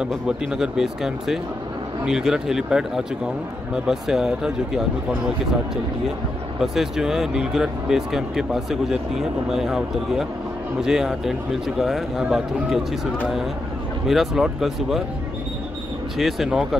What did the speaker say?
मैं Bhagwati Nagar base camp से नीलगिरट helipad आ चुका हूँ। मैं बस से आया था जो कि आर्मी कॉन्वॉय के साथ चलती है। बसेस जो है नीलगिरट बेस कैंप के पास से गुजरती हैं, तो मैं यहाँ उतर गया। मुझे यहाँ टेंट मिल चुका है, यहाँ बाथरूम की अच्छी सुविधाएं हैं। मेरा स्लॉट कल सुबह 6 से 9 का।